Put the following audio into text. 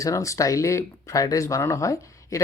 স্টাইলে fried rice বানানো হয়। এটা।